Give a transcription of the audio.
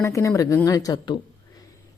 കണക്കിന് മൃഗങ്ങൾ ചത്തു.